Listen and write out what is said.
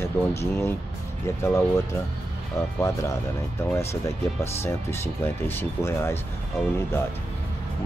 Redondinha e aquela outra quadrada, né? Então essa daqui é para R$ 155 a unidade.